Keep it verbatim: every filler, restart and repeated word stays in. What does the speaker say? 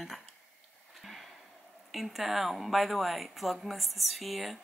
Então, by the way, Vlogmas da Sofia.